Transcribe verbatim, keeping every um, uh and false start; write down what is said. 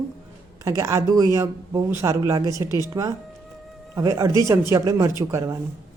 કારણ કે આદું અહીંયા બહુ સારું લાગે છે ટેસ્ટમાં. હવે અડધી ચમચી આપણે મરચું કરવાનું.